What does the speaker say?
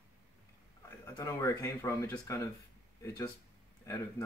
I don't know where it came from. It just out of